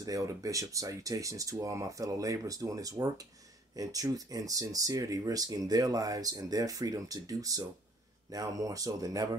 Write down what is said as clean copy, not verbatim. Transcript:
To the Elder Bishop, salutations to all my fellow laborers doing this work in truth and sincerity, risking their lives and their freedom to do so, now more so than ever.